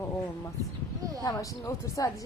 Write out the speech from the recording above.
O olmaz. Niye? Tamam, şimdi otur sadece.